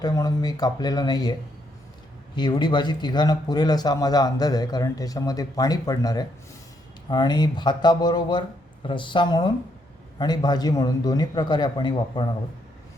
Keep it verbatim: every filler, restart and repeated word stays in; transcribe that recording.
म्हणून मी कापलेलं नाही आहे. ही एवढी भाजी तिघांना पुरेल असा माझा अंदाज आहे, कारण त्याच्यामध्ये पाणी पडणार आहे. आणि भाताबरोबर रस्सा म्हणून आणि भाजी म्हणून दोन्ही प्रकारे आपण ही वापरणार आहोत.